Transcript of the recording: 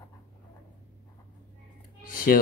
Show.